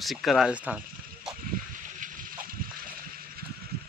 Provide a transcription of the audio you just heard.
Sikar Rajasthan.